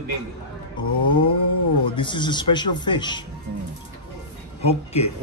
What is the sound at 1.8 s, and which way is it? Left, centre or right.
Speech, centre.